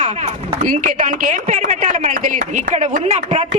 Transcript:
ఇంకే దానికి ఏం పేరు పెట్టాలో మనకు తెలియదు. ఇక్కడ ఉన్న ప్రతి